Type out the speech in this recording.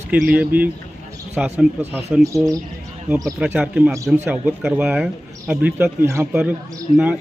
इसके लिए भी शासन प्रशासन को पत्राचार के माध्यम से अवगत करवाया है। अभी तक यहाँ पर ना।